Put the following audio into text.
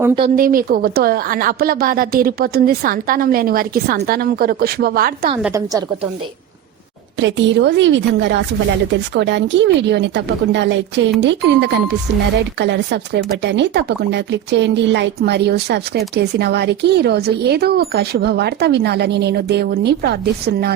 ఉంటుంది. మీకు అప్పుల బాధ తీరిపోతుంది. సంతానం లేని వారికి సంతానం కొరకు శుభవార్త అందడం జరుగుతుంది. ప్రతిరోజు ఈ విధంగా రాశి ఫలాలు తెలుసుకోవడానికి వీడియోని తప్పకుండా లైక్ చేయండి. క్రింద కనిపిస్తున్న red colour subscribe button ని తప్పకుండా క్లిక్ చేయండి. లైక్ మరియు సబ్స్క్రైబ్ చేసిన వారికి ఈ రోజు ఏదో ఒక శుభవార్త వినాలని నేను దేవుణ్ణి ప్రార్థిస్తున్నాను.